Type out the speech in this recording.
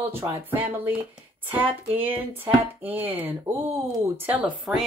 Tribe family. Tap in, tap in. Ooh, tell a friend.